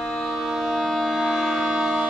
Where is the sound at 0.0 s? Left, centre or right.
Centre.